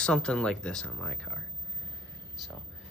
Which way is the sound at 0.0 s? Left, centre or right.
Centre.